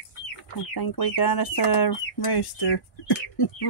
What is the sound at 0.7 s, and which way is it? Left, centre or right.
Speech, left.